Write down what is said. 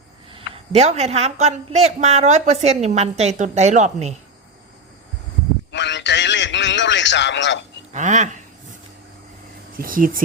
เดี๋ยวให้ถามก่อนเลขมา100%นี่มันใจตุดใดรอบนี่ มันใจเลข1กับเลข3ครับ สิขีด